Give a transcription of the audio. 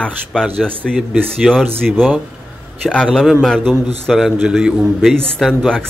نقش برجسته بسیار زیبا که اغلب مردم دوست دارن جلوی اون بایستند و عکس.